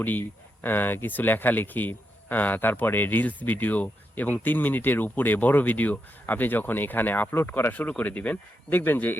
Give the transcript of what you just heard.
কিছু লেখালেখি, তারপরে রিলস ভিডিও এবং 3 মিনিটের উপরে বড় ভিডিও আপনি যখন এখানে আপলোড করা শুরু করে দিবেন, দেখবেন যে।